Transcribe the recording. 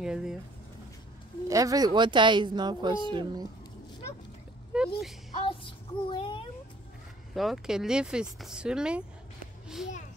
Elio. Every water is not for swimming. Leaf are square. Okay, leaf is swimming. Yes.